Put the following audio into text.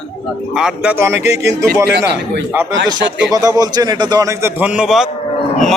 আট দাঁত অনেকেই কিন্তু বলে না, আপনি তো সত্য কথা বলছেন, এটা তো অনেক ধন্যবাদ।